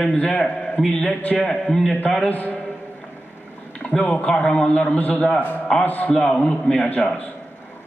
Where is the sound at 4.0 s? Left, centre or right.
Centre.